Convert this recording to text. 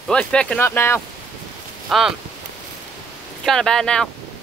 Well, it's picking up now. It's kind of bad now.